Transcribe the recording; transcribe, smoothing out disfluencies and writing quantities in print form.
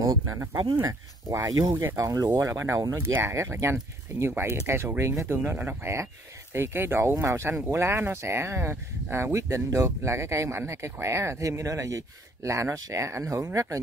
Mượt nè, nó bóng nè, và vô giai đoạn lụa là bắt đầu nó già rất là nhanh. Thì như vậy cây sầu riêng nó tương đối là nó khỏe. Thì cái độ màu xanh của lá nó sẽ quyết định được là cái cây mạnh hay cây khỏe. Thêm cái nữa là gì? Là nó sẽ ảnh hưởng rất là.